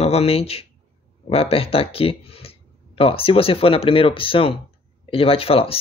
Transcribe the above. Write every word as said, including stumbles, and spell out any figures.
Novamente, vai apertar aqui. Ó, se você for na primeira opção, ele vai te falar, ó,